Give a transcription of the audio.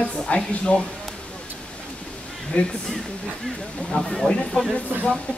Eigentlich noch mit einer Freundin von mir zusammen.